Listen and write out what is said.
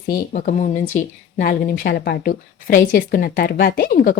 ఒక 3 నుంచి 4 నిమిషాల పాటు ఫ్రై చేసుకున్న తర్వాతే ఇంకొక